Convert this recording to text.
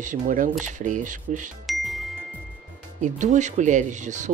De morangos frescos e 2 colheres de sopa.